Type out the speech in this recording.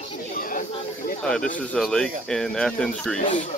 Hi, this is a lake in Athens, Greece.